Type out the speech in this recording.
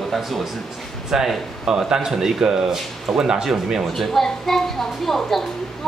但是我是在单纯的一个问答系统里面，我请问3乘6等于多？